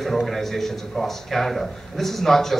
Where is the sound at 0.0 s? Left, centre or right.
Centre.